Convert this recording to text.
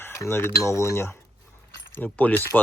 На відновлення. Поліспас.